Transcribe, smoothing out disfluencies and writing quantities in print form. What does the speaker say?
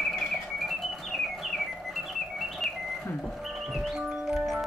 (no speech)